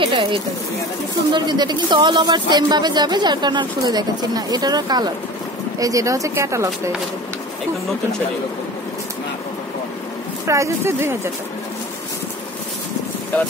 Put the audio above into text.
এটা এটা খুব সুন্দর কিন্তু, এটা কিন্তু all over same ভাবে যাবে, যার কারণে আর খুলে দেখাচ্ছি না। এটারও কালার, এই যে এটা হচ্ছে ক্যাটালগটা, এই যে একদম নতুন শাড়ি। প্রাইস হচ্ছে 2000 টাকা। কালার।